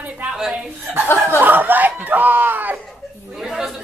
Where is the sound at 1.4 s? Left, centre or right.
Right.